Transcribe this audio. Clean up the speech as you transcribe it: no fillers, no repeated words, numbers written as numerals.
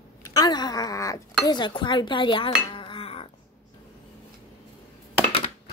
Ah, there's a Krabby Patty. Ah.